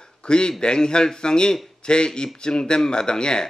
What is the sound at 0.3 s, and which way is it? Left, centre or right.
A man's voice, left.